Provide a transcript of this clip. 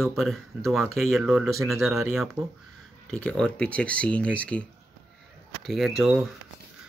ऊपर दो आंखें येलो येलो से नज़र आ रही है आपको, ठीक है। और पीछे एक सींग है इसकी, ठीक है, जो।